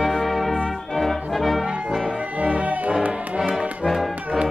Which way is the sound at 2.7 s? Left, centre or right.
Right.